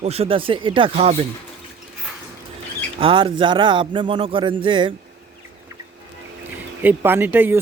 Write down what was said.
ওষুধ আছে, এটা খাওয়াবেন। আর যারা আপনি মনে করেন যে এই পানিটা ইউজ